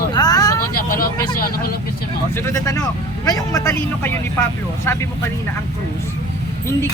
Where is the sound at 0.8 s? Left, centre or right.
Left.